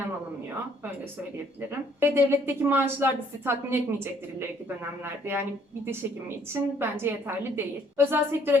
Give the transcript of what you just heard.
Alınmıyor. Öyle söyleyebilirim. Ve devletteki maaşlar da sizi tatmin etmeyecektir ileriki dönemlerde. Yani bir diş hekimi için bence yeterli değil. Özel sektöre